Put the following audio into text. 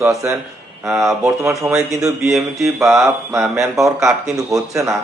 আছেন। বর্তমান সময়ে কিন্তু বিএমইটি বা ম্যান পাওয়ার কাট কিন্তু হচ্ছে না।